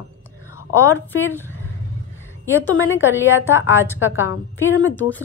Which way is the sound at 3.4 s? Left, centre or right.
Left.